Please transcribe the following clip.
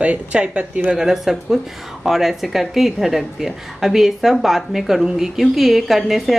चाय पत्ती वगैरह सब कुछ, और ऐसे करके इधर रख दिया। अभी ये सब बाद में करूँगी क्योंकि ये करने से।